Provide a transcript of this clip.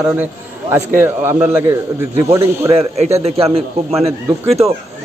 কারণে আজকে আমরা লাগে রিপোর্টিং করে, এটা দেখে আমি খুব মানে দুঃখিত।